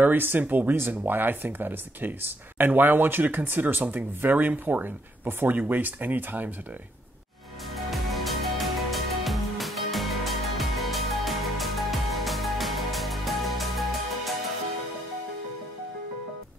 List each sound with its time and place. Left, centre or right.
0.0 s speech: right
7.7 s music: centre